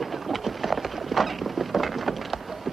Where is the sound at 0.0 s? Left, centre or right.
Centre.